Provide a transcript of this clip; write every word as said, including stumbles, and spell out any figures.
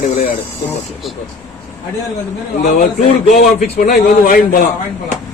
விளையாடு. Super super. அடியாருக்கு அது மாதிரி. இங்க டூர் கோவா ஃபிக்ஸ் பண்ணா இங்க வந்து வாங்கிட்டு போலாம். வாங்கி போலாம்.